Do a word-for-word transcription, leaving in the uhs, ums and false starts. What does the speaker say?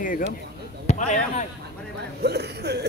Ghê gớm.